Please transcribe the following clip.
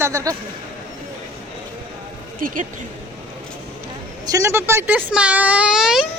দাদার কাছে টিকিট। শোনো বাবা, একটু স্মাইল।